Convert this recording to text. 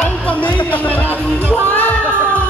Alpha male ang lalaki nito. Wow!